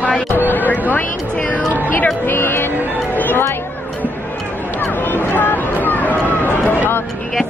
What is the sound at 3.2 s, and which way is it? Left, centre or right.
Speech, left.